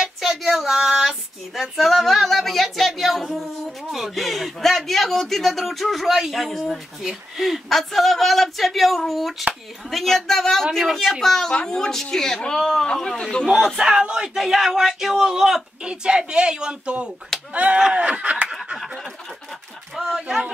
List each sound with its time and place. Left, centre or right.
0.2 s child singing: centre
1.5 s a man's voice: centre
13.7 s a man's voice: centre
15.8 s speech: centre
17.3 s speech: centre
17.9 s a sound: right
20.0 s speech: centre